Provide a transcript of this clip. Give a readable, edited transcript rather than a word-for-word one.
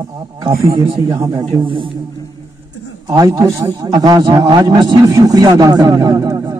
काफ़ी देर से यहाँ बैठे हुए हैं। आज तो आगाज़ है, आज मैं सिर्फ शुक्रिया अदा करने आया हूँ।